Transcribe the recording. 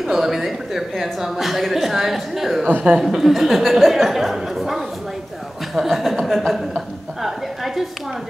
I mean, they put their pants on one leg at a time too. They don't get the performance late, though. I just wanted